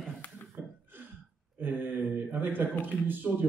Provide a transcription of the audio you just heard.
Et avec la contribution du